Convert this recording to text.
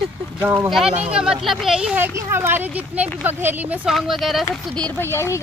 गाँव कहने का मतलब यही है कि हमारे जितने भी बघेली में सॉन्ग वगैरह सब सुधीर भैया ही।